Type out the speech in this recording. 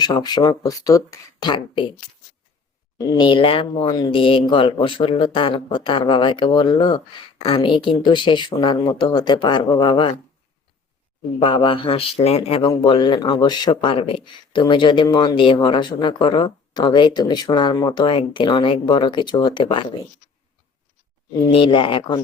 সবসময় প্রস্তুত থাকবে। নীলা মন দিয়ে গল্প শুনলো, তারপর তার বাবাকে বলল, আমি কিন্তু সে সোনার মতো হতে পারবো বাবা? বাবা হাসলেন এবং বললেন, অবশ্য পারবে। তুমি যদি মন দিয়ে পড়াশোনা করো, তবেই তুমি সোনার মতো একদিন অনেক বড় কিছু হতে পারবে। নীলা এখন।